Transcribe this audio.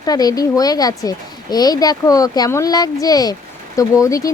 Ready হয়ে গেছে। এই দেখো কেমন লাগছে। তো বৌদি।